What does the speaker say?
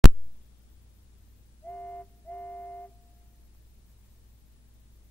(no speech)